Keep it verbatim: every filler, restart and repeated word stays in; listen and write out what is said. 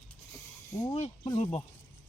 อุ้ยมันหลุดบ่